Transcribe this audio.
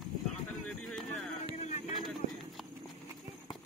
তাড়াতাড়ি রেডি হয়ে যা।